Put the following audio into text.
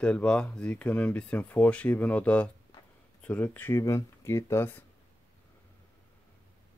Stellbar. Sie können ein bisschen vorschieben oder zurückschieben. Geht das?